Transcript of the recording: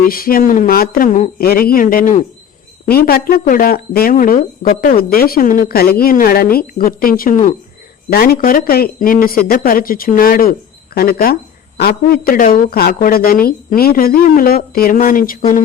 విషయమును మాత్రము ఎరిగి ఉండెను. నీ పట్ల కూడా దేవుడు గొప్ప ఉద్దేశమును కలిగి ఉన్నాడని గుర్తించుము. దాని కొరకై నిన్ను సిద్ధపరచుచున్నాడు. కనుక అపవిత్రుడవు కాకూడదని నీ హృదయములో తీర్మానించుకొను.